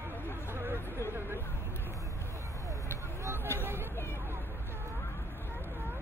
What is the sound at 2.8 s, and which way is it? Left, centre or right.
Vehicle, right.